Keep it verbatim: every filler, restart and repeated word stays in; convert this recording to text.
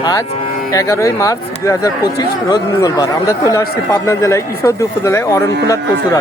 আজ এগারোই মার্চ দুই হাজার পঁচিশ রোজ মঙ্গলবার আমরা চলে আসছি পাবনা জেলায় ঈশ্বরদী উপজেলায় অরণখোলার পশুরা।